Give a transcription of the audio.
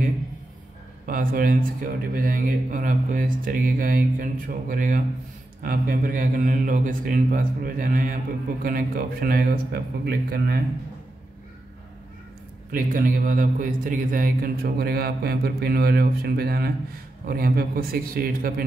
Password and security पे जाएंगे और आपको इस तरीके का आइकन शो करेगा। आपको यहाँ पर क्या करना है, lock screen password पे जाना है। यहाँ पर आपको कनेक्ट का ऑप्शन आएगा, उस पर आपको क्लिक करना है। क्लिक करने के बाद आपको इस तरीके से आइकन शो करेगा। आपको यहाँ पर पिन वाले ऑप्शन पे जाना है और यहाँ पे आपको 6 डिजिट का पिन।